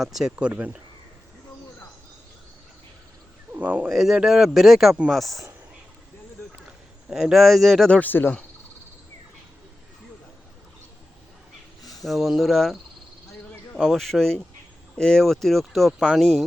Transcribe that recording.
Check করবেন। এই যে এটা ব্রেকআপ মাছ, এটা এই যে এটা ধরছিল। তো বন্ধুরা, অবশ্যই এ অতিরিক্ত পানি।